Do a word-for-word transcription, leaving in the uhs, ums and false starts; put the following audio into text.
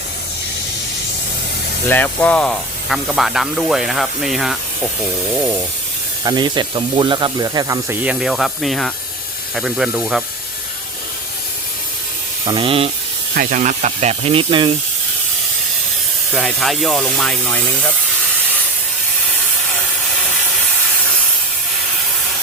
แล้วก็ทำกระบะดำด้วยนะครับ นี่ฮะ โอ้โห คันนี้เสร็จสมบูรณ์แล้วครับ เหลือแค่ทำสีอย่างเดียวครับ นี่ฮะ ให้เพื่อนๆดูครับ ตอนนี้ให้ช่างนัดตัดแดบให้นิดนึง เพื่อให้ท้ายย่อลงมาอีกหน่อยนึงครับ